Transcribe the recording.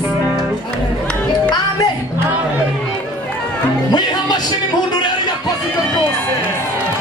Amen. Mwiha amashyi n'impundu rero yakoze ibyo byose.